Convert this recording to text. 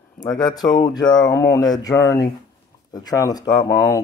Like I told y'all, I'm on that journey of trying to start my own.